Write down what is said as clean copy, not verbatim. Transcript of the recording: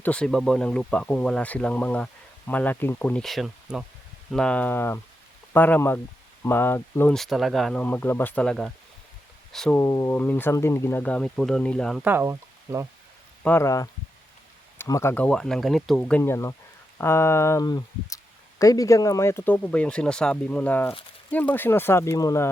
Sa ibabaw ng lupa kung wala silang mga malaking connection, no, na para mag-launch talaga, no, maglabas talaga. So minsan din ginagamit po daw nila ang tao, no, para makagawa ng ganito, ganyan, no. Kaibigan nga Maya, totoo po ba yung sinasabi mo na, yung bang sinasabi mo na